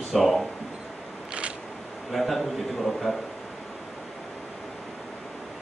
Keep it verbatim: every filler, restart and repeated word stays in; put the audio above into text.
สอง และท่านผู้เกียรติที่เคารพครับ